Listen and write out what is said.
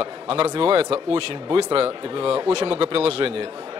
Она развивается очень быстро, очень много приложений.